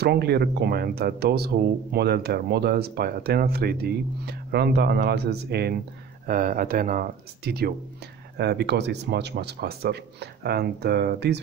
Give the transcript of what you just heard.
Strongly recommend that those who model their models by Athena 3D run the analysis in Athena Studio because it's much, much faster. And these